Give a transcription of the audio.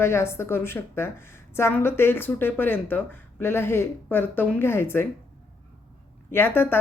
जास्त करू शकता. चांगलं तेल सुटेपर्यंत आपल्याला हे परतवून घ्यायचं आहे. यात आता.